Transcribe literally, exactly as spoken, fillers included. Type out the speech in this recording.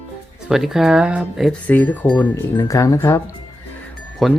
สวัสดีครับ FC ทุกคนอีกหนึ่งครั้งนะครับ ผล